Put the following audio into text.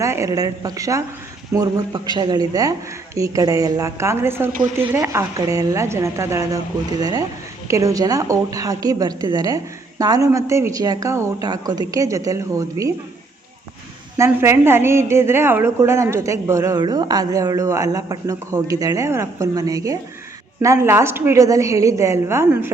ಎರಡೆರಡು ಪಕ್ಷ, ಮೂರು ಮೂರು ಪಕ್ಷಗಳಿದೆ. ಈ ಕಡೆ ಎಲ್ಲ ಕಾಂಗ್ರೆಸ್ ಅವ್ರು ಕೂತಿದ್ರೆ, ಆ ಕಡೆ ಎಲ್ಲ ಜನತಾದಳದವ್ರು ಕೂತಿದ್ದಾರೆ. ಕೆಲವು ಜನ ಓಟ್ ಹಾಕಿ ಬರ್ತಿದ್ದಾರೆ. ನಾನು ಮತ್ತು ವಿಜಯಕ್ಕ ಓಟ್ ಹಾಕೋದಕ್ಕೆ ಜೊತೇಲಿ ಹೋದ್ವಿ. ನನ್ನ ಫ್ರೆಂಡ್ ಹನಿ ಇದ್ದಿದ್ರೆ ಅವಳು ಕೂಡ ನಮ್ಮ ಜೊತೆಗೆ ಬರೋವಳು. ಆದರೆ ಅವಳು ಅಲ್ಲಪಟ್ಟಣಕ್ಕೆ ಹೋಗಿದ್ದಾಳೆ ಅವ್ರ ಅಪ್ಪನ ಮನೆಗೆ. ನಾನು ಲಾಸ್ಟ್ ವೀಡಿಯೋದಲ್ಲಿ ಹೇಳಿದ್ದೆ ಅಲ್ವಾ, ನನ್ನ.